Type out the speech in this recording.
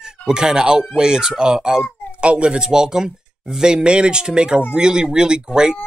would kind of outlive its welcome. They managed to make a really, really great